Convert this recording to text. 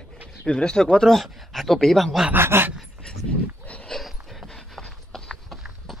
El resto de 4 a tope, iban, va, va, va.